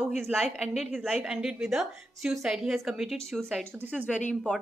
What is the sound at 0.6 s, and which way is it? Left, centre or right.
Speech, centre.